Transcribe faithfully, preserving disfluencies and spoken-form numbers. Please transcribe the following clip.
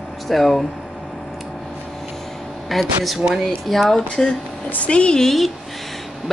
So I just wanted y'all to see.